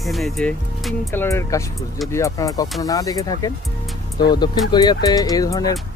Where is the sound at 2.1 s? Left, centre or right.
Centre.